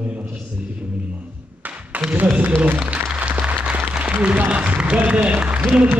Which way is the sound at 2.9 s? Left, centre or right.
Right.